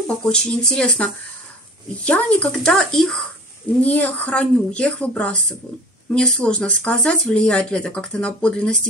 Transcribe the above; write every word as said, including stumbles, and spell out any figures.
Очень интересно. Я никогда их не храню, я их выбрасываю. Мне сложно сказать, влияет ли это как-то на подлинность.